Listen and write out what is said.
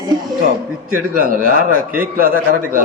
பிச்சு எடுக்கிறாங்க. யாரா கேக் கிளாஸா கராட்டே?